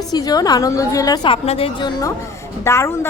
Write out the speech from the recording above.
Season আনন্দ jewellers আপনাদের জন্য দারুণ।